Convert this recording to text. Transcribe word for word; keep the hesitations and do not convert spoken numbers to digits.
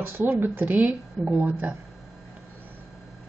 Службы три года.